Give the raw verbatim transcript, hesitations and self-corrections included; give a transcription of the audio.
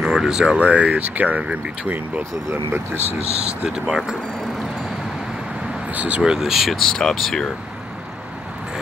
Nor does L A. It's kind of in between both of them, but this is the demarker. This is where the shit stops here.